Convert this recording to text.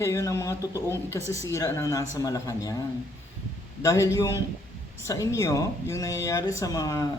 Kayo ng mga totoong ikasisira ng nasa Malacanang. Dahil yung sa inyo, yung nangyayari sa mga